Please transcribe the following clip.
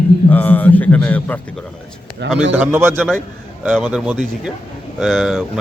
সেখানে প্রার্থী করা হয়েছে। আমি ধন্যবাদ জানাই আমাদের মোদিজিকে।